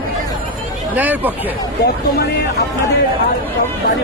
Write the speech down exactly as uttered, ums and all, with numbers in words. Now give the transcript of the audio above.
ন্যায়ের পক্ষে। বর্তমানে আপনাদের আর বাড়ি।